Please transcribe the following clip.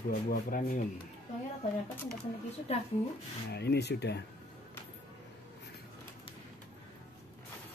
Buah-buah premium. Sudah, Bu. Nah, ini sudah.